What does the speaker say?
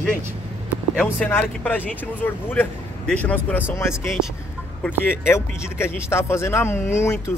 Gente, é um cenário que pra gente nos orgulha, deixa nosso coração mais quente, porque é um pedido que a gente tá fazendo há muitos